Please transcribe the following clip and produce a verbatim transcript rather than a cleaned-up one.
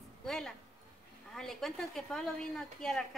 Escuela. Ah, le cuento que Pablo vino aquí a la casa.